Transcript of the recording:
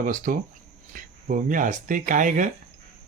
बसतो. भूमी हसते काय ग?